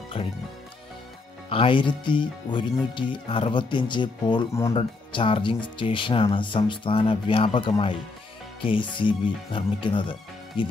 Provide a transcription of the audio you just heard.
കഴിഞ്ഞു. 1165 Paul mounted charging സ്റ്റേഷനാണ് സംസ്ഥാന വ്യാപകമായി KSEB നിർമ്മിക്കുന്നത്.